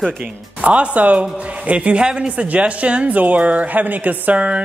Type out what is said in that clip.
Cooking. Also, if you have any suggestions or have any concerns,